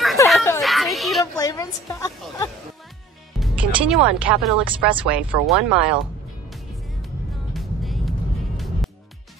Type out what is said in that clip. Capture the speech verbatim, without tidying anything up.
Take you to Flavortown. Continue on Capitol Expressway for one mile.